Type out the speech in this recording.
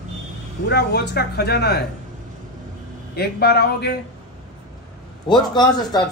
पूरा वॉच का खजाना है, एक बार आओगे। वॉच कहाँ से स्टार्ट?